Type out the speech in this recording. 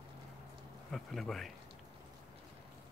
Up and away.